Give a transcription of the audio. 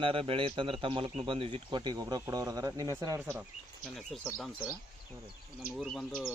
ಏನಾರ ಬೆಳೆ ಇತ್ತಂದ್ರೆ ತಮ್ಮ ಹೊಲಕ್ಕೂ ಬಂದು ವಿಸಿಟ್ ಕೊಟ್ಟು ಗೊಬ್ಬರ ಕೊಡೋರು ಅದಾರ. ನಿಮ್ಮ ಹೆಸರು ಯಾರು ಸರ್? ನನ್ನ ಹೆಸರು ಸದ್ದಾಮ್ ಸರ್. ನನ್ನ ಊರು ಬಂದು.